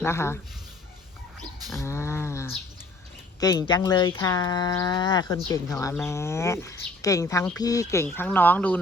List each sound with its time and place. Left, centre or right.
0.0 s speech: centre
1.8 s speech: centre